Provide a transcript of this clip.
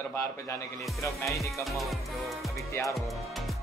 दरबार पे जाने के लिए। सिर्फ मैं ही निकम्मा हूँ जो अभी तैयार हो रहा हूँ।